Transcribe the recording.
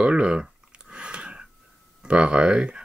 Pareil.